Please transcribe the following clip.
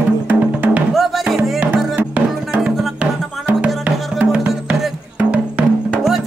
ಓ ಬರಿ ರೇಣು ಬರ್ವೆ.